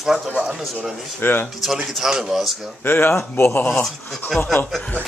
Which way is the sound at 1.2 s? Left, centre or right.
Left.